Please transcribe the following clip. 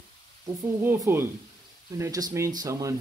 Woofle woofle. And it just means someone